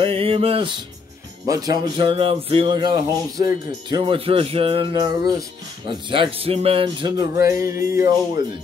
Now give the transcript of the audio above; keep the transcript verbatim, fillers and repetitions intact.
Famous. My tummy turned, I'm feeling kinda homesick, too much pressure and nervous. My taxi man to the radio with a